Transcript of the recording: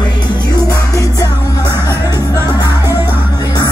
You want me down on earth, but I am up in.